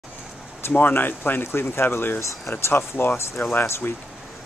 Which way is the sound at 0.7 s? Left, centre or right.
Left.